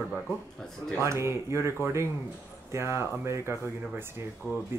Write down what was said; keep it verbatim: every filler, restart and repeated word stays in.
भएको। अनि यो रेकर्डिङ त्यहाँ अमेरिकाको युनिभर्सिटीको।